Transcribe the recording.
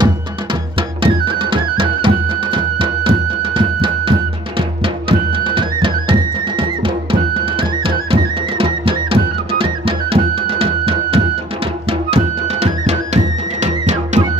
(no speech)